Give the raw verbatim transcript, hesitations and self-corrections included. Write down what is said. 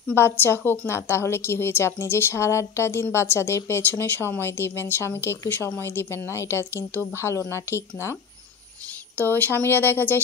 বাচ্চা হোক না তাহলে কি হয়েছে, আপনি যে সারাটা দিন বাচ্চাদের পেছনে সময় দিবেন, স্বামীকে একটু সময় দিবেন না, এটা কিন্তু ভালো না, ঠিক না। তো স্বামীরা দেখা যায়।